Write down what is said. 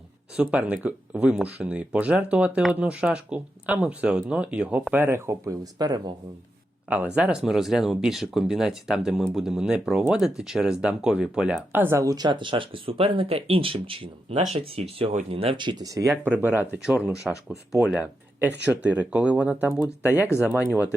Суперник вимушений пожертвувати одну шашку, а ми все одно його перехопили з перемогою. Але зараз ми розглянемо більше комбінацій там, де ми будемо не проводити через дамкові поля, а залучати шашки суперника іншим чином. Наша ціль сьогодні — навчитися, як прибирати чорну шашку з поля F4, коли вона там буде, та як заманювати.